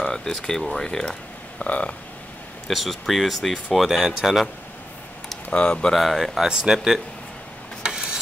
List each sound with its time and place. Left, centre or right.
0.0 s speech: centre; by 2.0 s left
2.7 s speech: centre
5.5 s speech: left
5.9 s speech: centre
6.4 s speech: centre
7.8 s a sound: centre